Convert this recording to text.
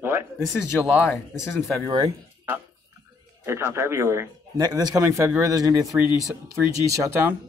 What? This is July. This isn't February. It's on February. This coming February, there's going to be a 3G shutdown?